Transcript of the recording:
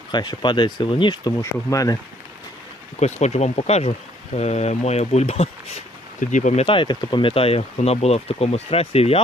Хай ще падає цілу ніч, тому що в мене якось хочу вам покажу моя бульба. Тоді пам'ятаєте, хто пам'ятає, вона була в такому стресі.